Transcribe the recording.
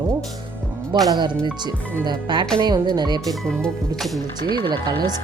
ரொம்ப அழகாக இருந்துச்சு. இந்த பேட்டர்னே வந்து நிறைய பேருக்கு ரொம்ப பிடிச்சிருந்துச்சு. இதில் கலர்ஸ்.